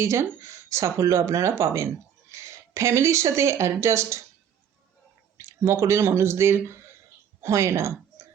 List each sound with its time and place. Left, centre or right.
0.0 s speech: right
5.4 s speech: right